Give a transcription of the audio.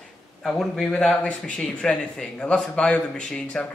I wouldn't be without this machine for anything. A lot of my other machines have